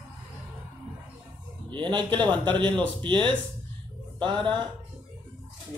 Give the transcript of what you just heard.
Bien, hay que levantar bien los pies para